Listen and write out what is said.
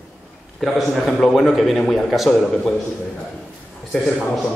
Creo que es un ejemplo bueno que viene muy al caso de lo que puede suceder aquí. Este es el famoso